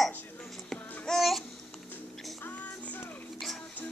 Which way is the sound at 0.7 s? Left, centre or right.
Centre.